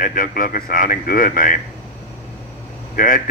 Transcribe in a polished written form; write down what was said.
That duck plucker sounding good, man. That